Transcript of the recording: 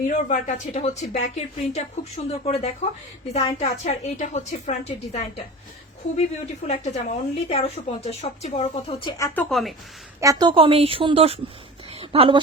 Mirror work আছে। এটা হচ্ছে ব্যাকের প্রিন্টটা খুব সুন্দর করে দেখো ডিজাইনটা আছে, আর এইটা হচ্ছে ফ্রন্টের ডিজাইনটা। খুবই বিউটিফুল একটা জামা, অনলি 1350। সবচেয়ে বড় কথা হচ্ছে এত কমে, এত কমে এই সুন্দর ভালোবাসা।